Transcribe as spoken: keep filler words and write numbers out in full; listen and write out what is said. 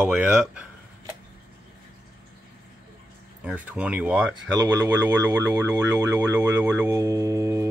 All the way up. There's twenty watts. Hello, hello, hello, hello, hello, hello, hello, hello, hello, hello, hello.